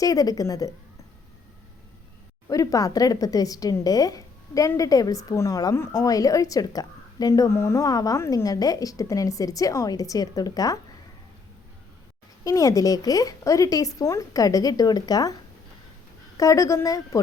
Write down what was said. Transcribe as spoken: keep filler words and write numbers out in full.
ചെയ്തെടുക്കുന്നത്. ഒരു പാത്രം അടുപ്പത്ത് വെച്ചിട്ടുണ്ട്. രണ്ട് ടേബിൾ സ്പൂണോളം ഓയിൽ ഒഴിച്ചെടുക്കുക. രണ്ടോ മൂന്നോ ആവാം, നിങ്ങളുടെ ഇഷ്ടത്തിനനുസരിച്ച് ഓയിൽ ചേർത്ത് കൊടുക്കുക. ഇനി അതിലേക്ക് ഒരു ടീസ്പൂൺ കടുക് ഇട്ട് കൊടുക്കുക. കടുകൊന്ന്.